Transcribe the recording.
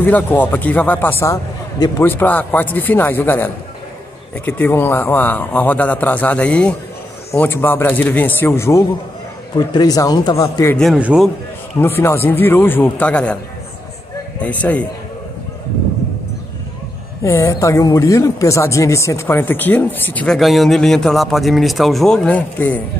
Vila Copa, que já vai passar depois para a quarta de finais, viu, galera? É que teve uma rodada atrasada aí. Ontem o Barra Brasília venceu o jogo por 3-1, tava perdendo o jogo. No finalzinho virou o jogo, tá, galera? É isso aí. É, tá ali o Murilo, pesadinho de 140 quilos. Se tiver ganhando, ele entra lá para administrar o jogo, né? Porque